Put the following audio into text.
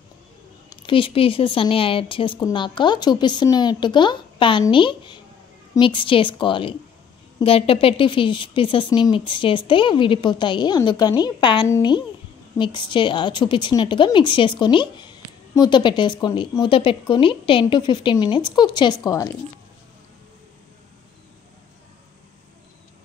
Fish pieces అన్నీ add చేసుకున్నాక చూపిస్తున్నట్టుగా ప్యాన్ని మిక్స్ చేసుకోవాలి. గరిటె పెట్టి ఫిష్ పీసెస్ని మిక్స్ చేస్తే విడిపోతాయి. అందుకని ప్యాన్ని చూపించినట్టుగా మిక్స్ చేసుకొని మూత పెట్టేసుకోండి. మూత పెట్టుకొని 10 to 15 minutes cook చేసుకోవాలి.